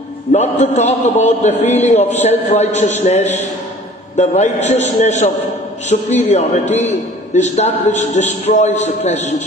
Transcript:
Not to talk about the feeling of self-righteousness, the righteousness of superiority is that which destroys the presence.